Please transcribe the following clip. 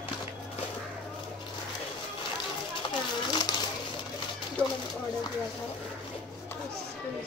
And जो मैंने order किया था।